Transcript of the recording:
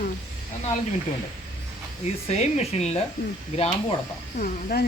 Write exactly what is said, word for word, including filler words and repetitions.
അത് നാലഞ്ച് മിനിറ്റ് കൊണ്ട്. ഈ സെയിം മെഷീനിൽ ഗ്രാമ്പു അടത്താം. ആ, അതാ.